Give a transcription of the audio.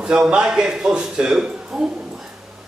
So mind games +2. Ooh.